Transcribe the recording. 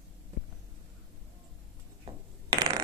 (no speech)